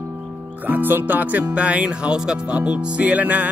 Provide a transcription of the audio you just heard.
Katson taaksepäin, hauskat vaput siellä näen.